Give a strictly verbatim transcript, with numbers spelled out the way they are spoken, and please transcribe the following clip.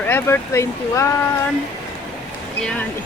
Forever twenty-one. Ayan.